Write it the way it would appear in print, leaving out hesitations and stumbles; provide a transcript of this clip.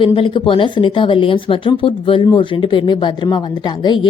விண்வெளிக்கு போன சுனிதா வில்லியம்ஸ் மற்றும் புட் வில்மோர் ரெண்டு பேருமே பத்திரமா வந்துட்டாங்க.